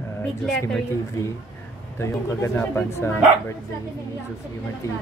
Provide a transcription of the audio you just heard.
Jules Gamer TV. Ito yung kaganapan sa birthday ni Jules Gamer TV.